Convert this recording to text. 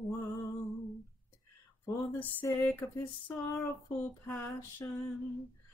world. For the sake of his sorrowful passion.